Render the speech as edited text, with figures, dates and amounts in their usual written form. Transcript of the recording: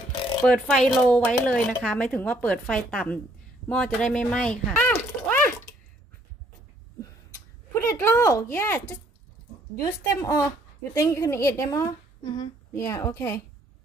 เปิดไฟ low ไว้เลยนะคะหมายถึงว่าเปิดไฟต่ำหม้อจะได้ไม่ไหม้ค่ะว้า Put it low. Yeah, just use them all. You think you can eat them all? Mm-hmm. Yeah, okay.